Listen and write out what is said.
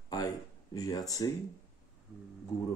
Aj žiaci, guru.